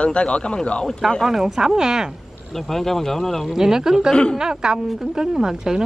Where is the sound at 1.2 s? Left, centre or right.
Centre.